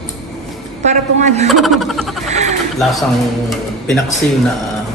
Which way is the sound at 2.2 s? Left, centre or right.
Right.